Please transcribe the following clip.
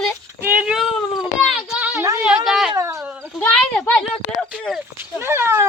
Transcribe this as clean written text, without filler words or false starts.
ગાય ગાય ગાય ને ભાઈ. ના.